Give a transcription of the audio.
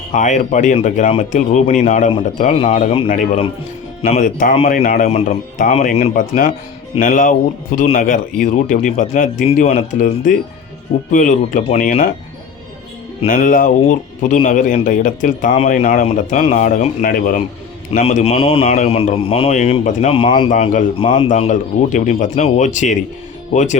ஆயர்பாடி என்ற கிராமத்தில் ரூபிணி நாடக மன்றத்தினால் நாடகம் நடைபெறும். நமது தாமரை நாடக மன்றம். தாமரை எங்கன்னு பார்த்தீங்கன்னா நல்லாவூர் புதுநகர். இது ரூட் எப்படின்னு பார்த்தீங்கன்னா திண்டிவனத்திலிருந்து உப்புவேலூர் ரூட்டில் போனீங்கன்னா நல்லாவூர் புதுநகர் என்ற இடத்தில் தாமரை நாடக மன்றத்தினால் நாடகம் நடைபெறும். நமது மனோ நாடக மன்றம். மனோ எங்கன்னு பார்த்தீங்கன்னா மாந்தாங்கல். மாந்தாங்கல் ரூட் எப்படின்னு பார்த்தீங்கன்னா ஓச்சேரி. ஓச்சேரி.